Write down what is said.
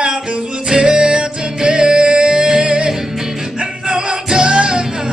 'Cause what's here today. And all I'm done.